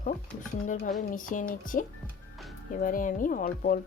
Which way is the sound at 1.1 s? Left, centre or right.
Left.